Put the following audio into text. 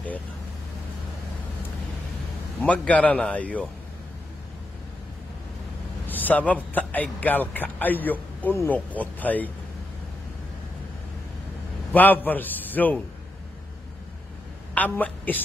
Ma garanayo sababta ay Gaalkacayo u noqotay buffer zone ama.